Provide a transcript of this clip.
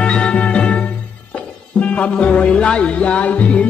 ขโมยไล่ยายกิน